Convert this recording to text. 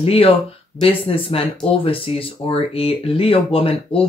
Leo businessman overseas or a Leo woman.